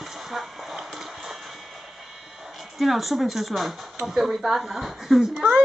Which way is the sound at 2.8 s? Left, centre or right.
Centre.